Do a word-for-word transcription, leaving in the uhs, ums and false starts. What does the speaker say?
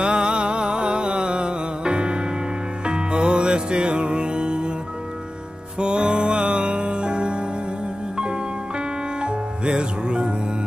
Oh, there's still room for one. There's room.